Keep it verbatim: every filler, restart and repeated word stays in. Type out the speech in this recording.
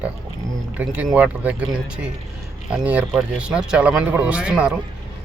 Drinking water దగ్గర నుంచి అన్నీ ఏర్పాటు చేస్తున్నారు. చాలామంది కూడా వస్తున్నారు.